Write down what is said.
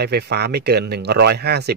ไฟฟ้าไม่เกิน 150